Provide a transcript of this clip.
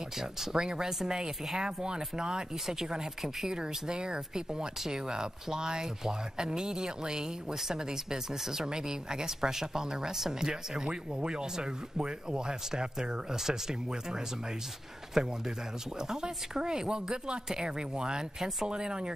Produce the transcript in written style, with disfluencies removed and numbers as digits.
Like that. So. Bring a resume if you have one. If not, you said you're going to have computers there if people want to apply immediately with some of these businesses, or maybe, I guess, brush up on their resume. Yeah, and we also will have staff there assisting with resumes if they want to do that as well. Oh, that's great. Well, good luck to everyone. Pencil it in on your